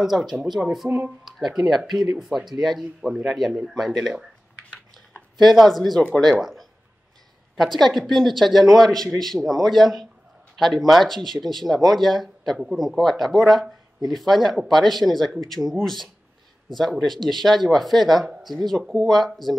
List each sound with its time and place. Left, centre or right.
0.0 s speech: centre
0.8 s speech: right
1.2 s speech: centre
6.4 s a sound: centre
7.5 s speech: centre